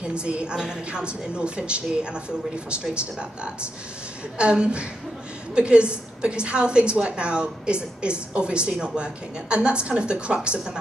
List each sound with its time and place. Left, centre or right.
0.0 s a woman's voice: right
4.4 s a woman's voice: right